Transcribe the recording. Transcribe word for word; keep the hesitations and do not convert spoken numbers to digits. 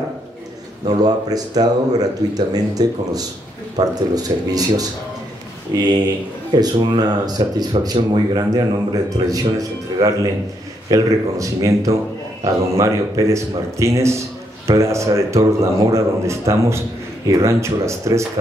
Nos lo ha prestado gratuitamente con los, parte de los servicios, y es una satisfacción muy grande a nombre de Tradiciones entregarle el reconocimiento a don Mario Pérez Martínez, Plaza de Toros La Mora, donde estamos, y Rancho Las Tres.